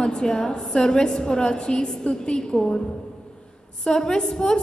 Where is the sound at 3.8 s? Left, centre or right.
Left.